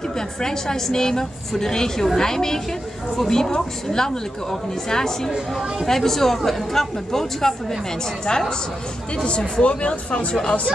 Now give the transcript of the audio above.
Ik ben franchise-nemer voor de regio Nijmegen, voor Bibox, een landelijke organisatie. Wij bezorgen een krab met boodschappen bij mensen thuis. Dit is een voorbeeld van zoals